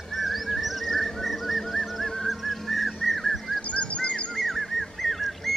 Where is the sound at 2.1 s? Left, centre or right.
Centre.